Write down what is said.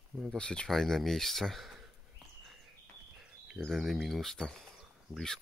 No, dosyć fajne miejsce. Jedyny minus to blisko.